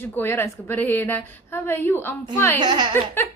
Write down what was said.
Yaraan iska baraheynaa. How are you? I'm fine.